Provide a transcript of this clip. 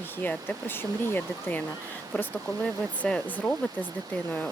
Є те, про що мріє дитина. Просто коли ви це зробите з дитиною,